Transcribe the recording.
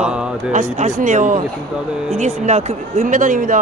네, 아쉽네요. 2등했습니다. 네. 2등했습니다. 그 은메달입니다.